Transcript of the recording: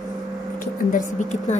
देखिए अंदर से भी कितना।